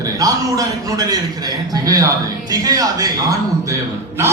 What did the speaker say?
நான் உன்னுடனே இருக்கிறேன். திகையாதே. திகையாதே. நான் உன் தேவன். நான்.